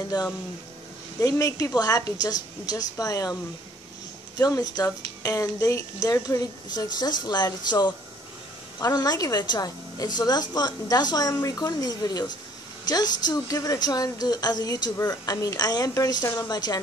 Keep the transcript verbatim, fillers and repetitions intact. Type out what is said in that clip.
And um, they make people happy just just by um filming stuff, and they they're pretty successful at it. So why don't I give it a try? And so that's why that's why I'm recording these videos, just to give it a try to, as a YouTuber. I mean, I am barely starting on my channel.